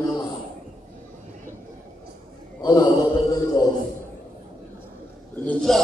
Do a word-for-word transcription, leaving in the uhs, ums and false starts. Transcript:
Ọ na-azọ president of the chair.